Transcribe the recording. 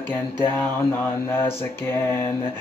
Looking down on us again.